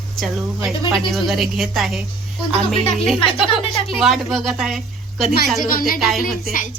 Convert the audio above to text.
चलो, पाणी वगैरे घेत आहे. आम्ही वाट बघत आहे कधी चालू होते, काय होते.